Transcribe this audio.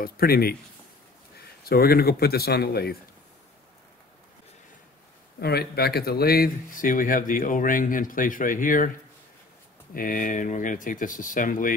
It's pretty neat. So we're going to go put this on the lathe. All right, back at the lathe, see we have the O-ring in place right here. And we're going to take this assembly.